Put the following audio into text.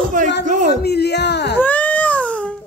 Oh my God. Familiar. ¡Wow!